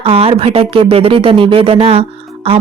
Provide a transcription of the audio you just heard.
ಆರ್ಭಟಕ್ಕೆ ಬೆದರಿದ ನಿವೇದನ ಆ.